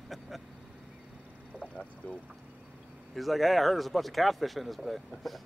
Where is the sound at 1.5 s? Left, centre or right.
Left.